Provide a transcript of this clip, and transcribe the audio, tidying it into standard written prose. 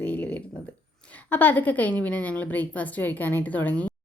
വരുന്നത്. അപ്പോൾ അതൊക്കെ കഴിഞ്ഞ് പിന്നെ ഞങ്ങൾ ബ്രേക്ക്ഫാസ്റ്റ് കഴിക്കാനായിട്ട് തുടങ്ങി.